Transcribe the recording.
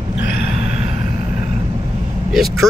Just